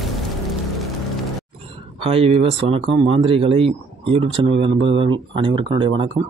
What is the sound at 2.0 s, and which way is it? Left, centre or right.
Speech, right.